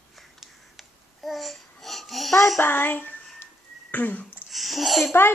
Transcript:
Bye-bye. Can you say bye?